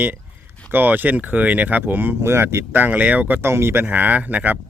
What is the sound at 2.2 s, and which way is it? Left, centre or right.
Speech, right.